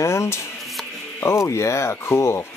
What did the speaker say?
And, oh yeah, cool.